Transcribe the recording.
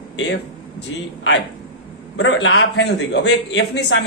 F G I, બરાબર? એટલે આ ફાઇનલ થઈ ગયું. હવે એફ ની સામે.